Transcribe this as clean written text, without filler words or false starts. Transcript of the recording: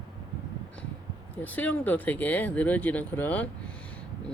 수형도 되게 늘어지는 그런.